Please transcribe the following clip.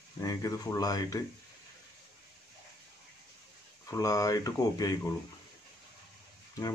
നിങ്ങൾക്കിത് ഫുള്ളായിട്ട് കോപ്പി ആയിക്കോളും. ഇങ്ങനെ.